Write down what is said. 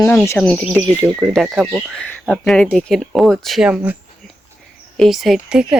আমি সামনের দিক দিয়ে ভিডিও করে দেখাবো, আপনারা দেখেন। ও হচ্ছে আমার এই সাইড থেকে।